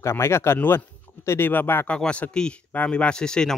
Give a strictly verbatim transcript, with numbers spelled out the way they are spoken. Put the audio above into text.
Cả máy cả cần luôn. Cũng tê đê ba ba Kawasaki ba mươi ba xê xê.